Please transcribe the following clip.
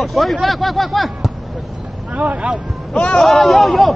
Qua, qua, qua, qua. Vô, vô.